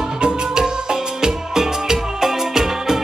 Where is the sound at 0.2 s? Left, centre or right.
Right.